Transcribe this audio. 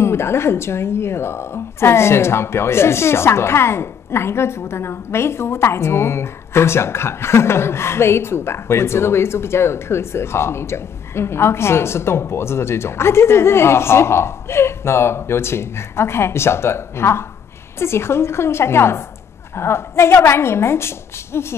舞蹈那很专业了。现场表演一是小段。想看哪一个族的呢？维族、傣族？嗯，都想看。维族吧，维族。我觉得维族比较有特色，就是那种。 OK。是动脖子的这种吗？啊，对对对。啊，好好，那有请一小段。好，自己哼哼一下调子。那要不然你们一起。